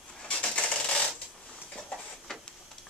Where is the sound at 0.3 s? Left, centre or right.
Left.